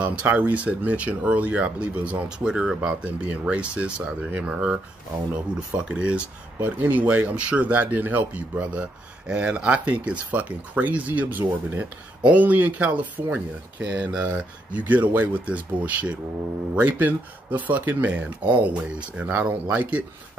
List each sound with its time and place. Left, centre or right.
0.0 s speech: centre
5.8 s speech: centre